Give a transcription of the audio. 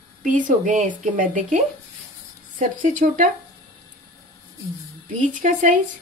Piece हो गए हैं इसके मैदे के। सबसे छोटा, बीच का साइज।